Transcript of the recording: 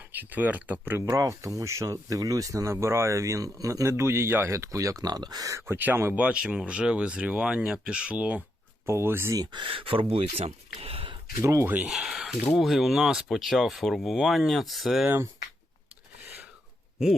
Четверта прибрав, тому що, дивлюсь, не набирає він, не дує ягідку як треба. Хоча ми бачимо, вже визрівання пішло по лозі, фарбується. Другий у нас почав фарбування, це.